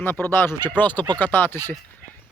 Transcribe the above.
На продажу чи просто покататися.